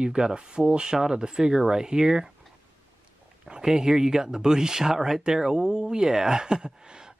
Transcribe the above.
You've got a full shot of the figure right here. Okay, here you got the booty shot right there. Oh yeah.